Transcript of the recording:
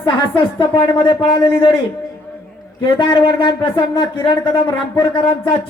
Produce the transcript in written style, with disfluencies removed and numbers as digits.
66 point मध्ये पळालेली जोडी केदार वरदान प्रसन्न किरण कदम रामपूरकरांचा.